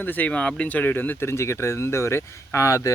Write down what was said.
வந்து செய்வேன் அப்படின்னு சொல்லிட்டு வந்து தெரிஞ்சுக்கிட்டு இருந்தவர். அது.